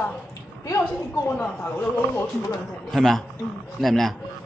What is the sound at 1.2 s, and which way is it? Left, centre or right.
Speech, left.